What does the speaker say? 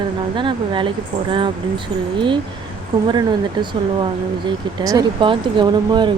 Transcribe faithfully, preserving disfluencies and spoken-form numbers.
அதனால தான் நான் இப்போ வேலைக்கு போகிறேன் அப்படின்னு சொல்லி குமரன் வந்துட்டு சொல்லுவாங்க விஜய் கிட்ட. சரி, பார்த்து கவனமாக இருங்க.